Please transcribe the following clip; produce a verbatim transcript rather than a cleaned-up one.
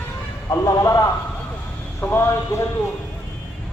আল্লাহওয়ালারা সময় যেহেতু।